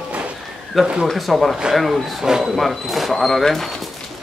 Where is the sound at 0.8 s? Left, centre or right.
Centre.